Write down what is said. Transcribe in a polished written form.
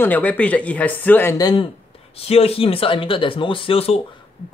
On their webpage that it has sale, and then here he himself admitted there's no sale. So